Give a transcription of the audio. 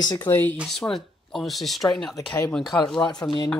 Basically, you just want to obviously straighten out the cable and cut it right from the end. You